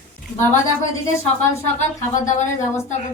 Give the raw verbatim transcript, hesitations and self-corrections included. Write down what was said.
বাবা দেখো এদিকে সকাল সকাল খাবার দাবারের ব্যবস্থা।